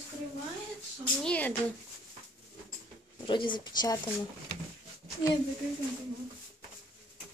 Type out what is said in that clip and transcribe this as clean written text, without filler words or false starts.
Открывается? Нет. Вроде запечатано. Нет, закрыт на замок.